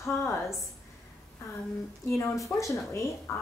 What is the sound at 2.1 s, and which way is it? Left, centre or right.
Speech, left.